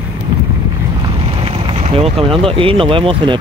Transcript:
Seguimos caminando y nos vemos en el